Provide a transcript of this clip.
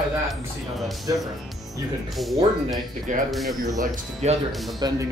That and see how that's different. You can coordinate the gathering of your legs together and the bending.